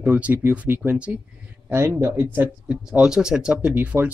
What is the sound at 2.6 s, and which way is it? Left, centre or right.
Speech, centre.